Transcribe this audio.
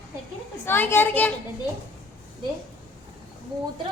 Snowy കേറിക്കേ. മൂത്രം.